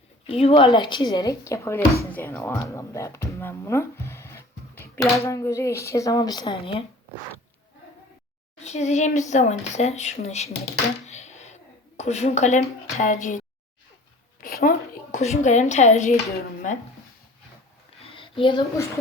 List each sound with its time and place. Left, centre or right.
0.3 s speech: left
8.6 s speech: left
14.4 s speech: left
18.0 s a sound: left